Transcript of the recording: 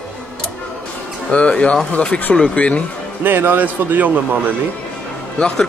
Ja, dat vind ik zo leuk weer niet. Nee, dat is voor de jonge mannen, niet? Een achter.